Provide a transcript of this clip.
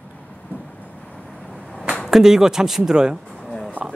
근데 이거 참 힘들어요.